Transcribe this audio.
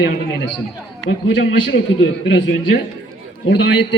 Yardım eylesin. Bak hocam aşır okudu biraz önce. Orada ayette.